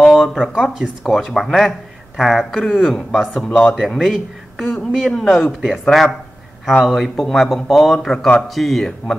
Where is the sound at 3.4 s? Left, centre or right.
Centre.